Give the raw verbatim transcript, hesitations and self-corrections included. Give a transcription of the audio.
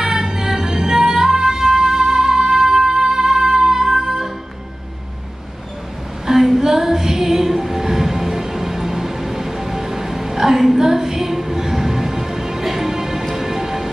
Never know. I love him. I love him.